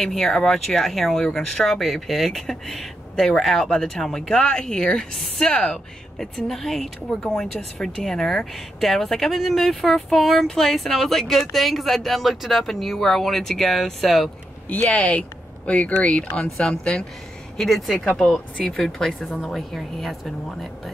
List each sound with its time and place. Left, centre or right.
0.0 s a woman's voice: centre
4.3 s a woman's voice: centre
6.4 s a woman's voice: centre
14.9 s speech: left
17.6 s a woman's voice: centre